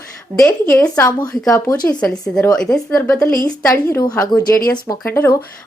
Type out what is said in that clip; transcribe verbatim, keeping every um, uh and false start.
ದೇವಿಗೆ ಸಾಮೂಹಿಕ ಪೂಜೆ ಸಲ್ಲಿಸಿದರು. ಇದೇ ಸಂದರ್ಭದಲ್ಲಿ ಸ್ಥಳೀಯರು ಹಾಗೂ ಜೆಡಿಎಸ್ ಮುಖಂಡರು.